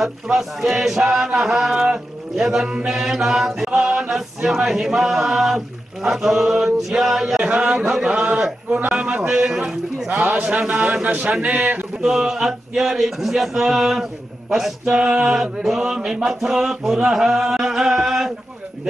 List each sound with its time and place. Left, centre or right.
0.0 s music: centre
2.9 s mantra: centre
4.5 s music: centre
8.1 s a man's voice: right
10.0 s a man's voice: right
12.0 s a man's voice: centre
14.5 s music: centre